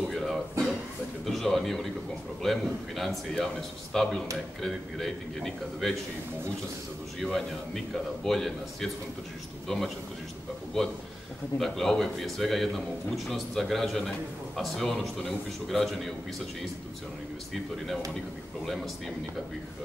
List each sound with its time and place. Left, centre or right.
0.1 s a sound: centre
1.2 s a man's voice: centre
7.2 s a man's voice: centre
11.5 s a man's voice: centre